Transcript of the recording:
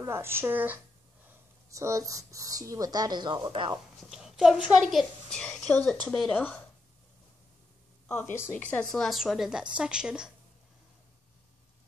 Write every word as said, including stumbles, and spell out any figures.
I'm not sure. So let's see what that is all about. So I'm trying to get kills at Tomato, obviously, because that's the last one in that section.